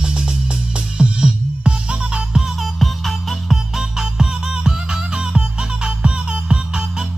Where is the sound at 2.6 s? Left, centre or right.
Centre.